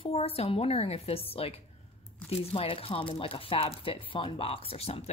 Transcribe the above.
So I'm wondering if this, like, these might have come in like a FabFitFun box or something.